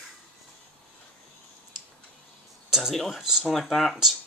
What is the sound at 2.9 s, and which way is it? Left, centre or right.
Speech, centre.